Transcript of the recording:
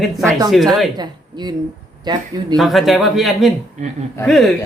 งินใส่ บ่ต้อง ซื้อเลย จับจ้ะยืนจับอยู่ดี เขาเข้าใจว่าพี่แอดมิน คือ